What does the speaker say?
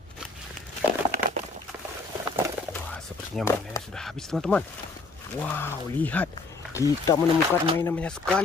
Wah, sepertinya mainannya sudah habis teman-teman. Wow, lihat, kita menemukan mainan banyak sekali.